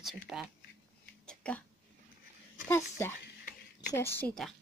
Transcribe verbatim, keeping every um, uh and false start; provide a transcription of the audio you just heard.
Sen pätkä. Tässä. Syö sitä.